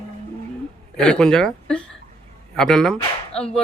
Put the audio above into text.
এটা কোন জায়গা? আপনার নাম?